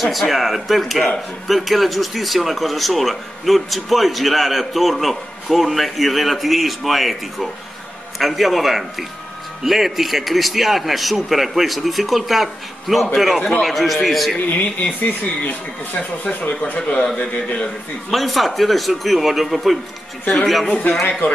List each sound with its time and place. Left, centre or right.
0.0 s speech: centre
14.6 s speech: left
16.9 s a man's voice: centre
18.1 s speech: centre